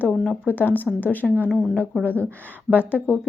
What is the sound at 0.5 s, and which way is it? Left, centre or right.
Speech, left.